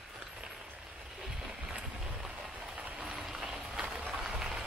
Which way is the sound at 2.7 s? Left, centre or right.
Centre.